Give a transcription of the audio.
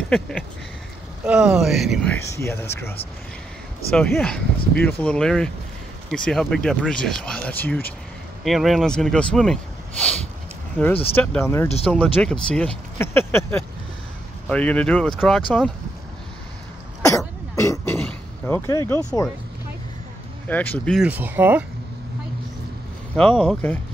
Oh, anyways, yeah, that's gross. So yeah, it's a beautiful little area. You can see how big that bridge is. Wow, that's huge. And Randlin's gonna go swimming. There is a step down there. Just don't let Jacob see it. Are you gonna do it with Crocs on? Okay, go for it. Actually beautiful, huh? Oh, okay.